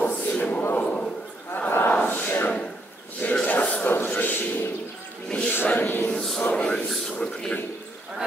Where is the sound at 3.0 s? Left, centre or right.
Left.